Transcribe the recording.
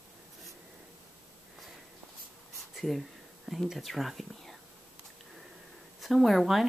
See there, I think that's Rocket Man. Somewhere, wine.